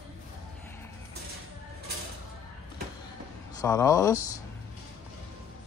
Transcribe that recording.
$5.